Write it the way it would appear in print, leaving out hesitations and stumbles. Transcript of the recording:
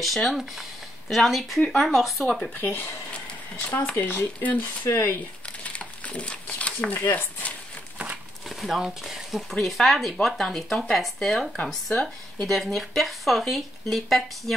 J'en ai plus un morceau à peu près. Je pense que j'ai une feuille qui me reste. Donc, vous pourriez faire des boîtes dans des tons pastels comme ça et de venir perforer les papillons.